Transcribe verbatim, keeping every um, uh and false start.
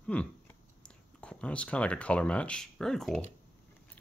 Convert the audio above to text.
Hmm. That's kind of like a color match. Very cool.